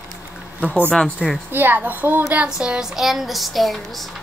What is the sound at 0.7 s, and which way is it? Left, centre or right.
A child's voice, right.